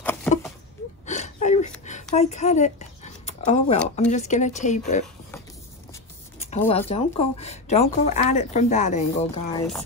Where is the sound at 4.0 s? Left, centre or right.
Centre.